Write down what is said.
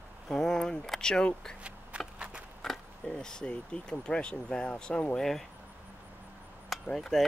On choke. Let's see, decompression valve somewhere. Right there.